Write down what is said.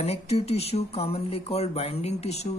Connective tissue, commonly called binding tissue.